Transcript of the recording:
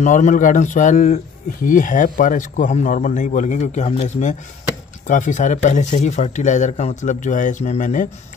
Normal garden soil ही है, पर इसको हम नॉर्मल नहीं बोलेंगे क्योंकि हमने इसमें काफ़ी सारे पहले से ही फर्टिलाइज़र का मतलब जो है इसमें मैंने।